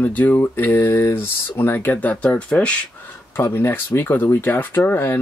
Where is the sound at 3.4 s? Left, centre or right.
Left.